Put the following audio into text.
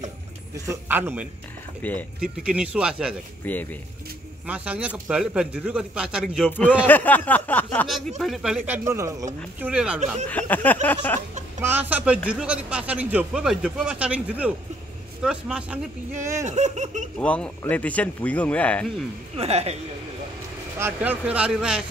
Itu anu men, Piye? Dibikin isu aja, Cek. Piye piye? Masangnya kebalik, ban jero kok dipacarin jobo. Misalnya dibalik-balikkan ngono. Lucu nih lah. Masa ban jero kok dipasarin jobo, ban jobo pasarin jero. Terus masangnya piye? Wong netizen bingung ya. Padahal Ferrari.